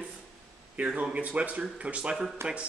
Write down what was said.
Here at home against Webster. Coach Slifer, thanks.